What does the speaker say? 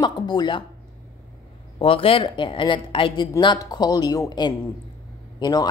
مقبولة وغير، يعني أنا I did not call you in.